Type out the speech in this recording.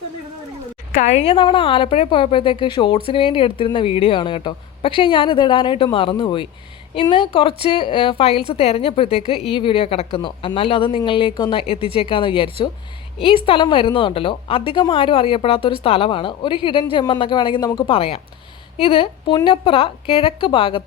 കഴിഞ്ഞ തവണ ആലപ്പുഴ പോയപ്പോഴത്തേക്ക് ഷോർട്സിന് വേണ്ടി എടുത്തിരുന്ന വീഡിയോ ആണ് കേട്ടോ. പക്ഷേ ഞാനിത് ഇടാനായിട്ട് മറന്നുപോയി. ഇന്ന് കുറച്ച് ഫയൽസ് തിരഞ്ഞപ്പോഴത്തേക്ക് ഈ വീഡിയോ കിടക്കുന്നു. എന്നാലും അത് നിങ്ങളിലേക്കൊന്ന് എത്തിച്ചേക്കാമെന്ന് വിചാരിച്ചു. ഈ സ്ഥലം വരുന്നതുണ്ടല്ലോ, അധികം ആരും അറിയപ്പെടാത്തൊരു സ്ഥലമാണ്. ഒരു ഹിഡൻ ജെം എന്നൊക്കെ വേണമെങ്കിൽ നമുക്ക് പറയാം. ഇത് പുന്നപ്ര കിഴക്ക് ഭാഗത്ത്.